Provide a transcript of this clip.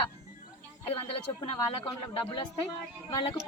500 చొప్పున వాళ్ళ అకౌంట్లోకి డబ్బులు వస్తాయి. వాళ్ళకు.